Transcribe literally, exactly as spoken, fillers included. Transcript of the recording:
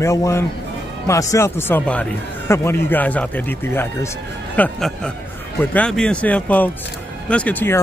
Mail one myself to somebody. One of you guys out there, D three hackers. With that being said, folks, let's get to your